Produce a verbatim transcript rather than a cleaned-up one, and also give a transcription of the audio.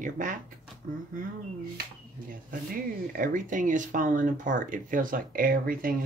Your back? Mm-hmm. Yes, I do. Everything is falling apart. It feels like everything